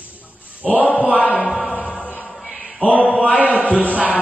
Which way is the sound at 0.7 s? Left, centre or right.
Left.